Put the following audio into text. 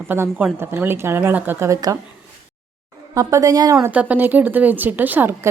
അപ്പോൾ നമുക്ക് ഓണത്തപ്പനെ വിളിക്കാനുള്ള വിളക്കൊക്കെ വെക്കാം. അപ്പോൾ അതേ ഞാൻ ഓണത്തപ്പനെയൊക്കെ എടുത്ത് വെച്ചിട്ട് ശർക്കര